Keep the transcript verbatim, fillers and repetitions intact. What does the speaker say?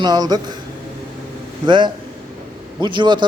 Aldık ve bu civata.